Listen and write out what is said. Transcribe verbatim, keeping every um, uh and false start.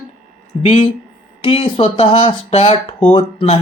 बी, ती स्वतः स्टार्ट होत नाही.